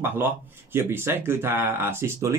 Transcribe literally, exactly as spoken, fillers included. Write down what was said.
ស់លាស់ ជាពិសេសគឺថា systolic។